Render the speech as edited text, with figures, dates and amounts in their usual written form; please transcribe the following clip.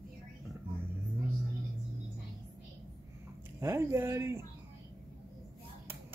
Hi, buddy.